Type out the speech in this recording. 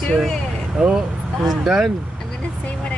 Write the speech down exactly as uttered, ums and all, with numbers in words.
Do it. Oh, it's done. I'm gonna say what.